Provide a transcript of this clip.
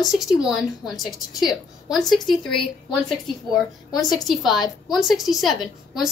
161, 162, 163, 164, 165, 167,